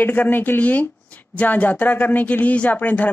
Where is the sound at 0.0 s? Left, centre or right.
Left.